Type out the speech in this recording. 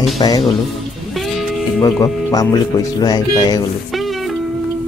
আহি পায়ে গ'লোঁ। ডিগবৈ গহপুৰ পাম বুলি কৈছিলোঁ, আহি পায়ে গ'লোঁ।